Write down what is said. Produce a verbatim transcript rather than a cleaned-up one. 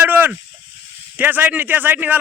त्या साईडने, त्या साईडने घाला.